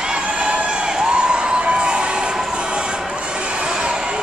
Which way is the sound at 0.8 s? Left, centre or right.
Right.